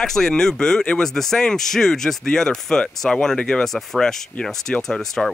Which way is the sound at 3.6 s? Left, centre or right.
Centre.